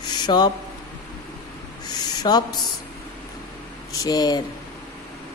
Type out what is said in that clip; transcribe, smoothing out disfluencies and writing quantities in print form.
Shop, shops, chair.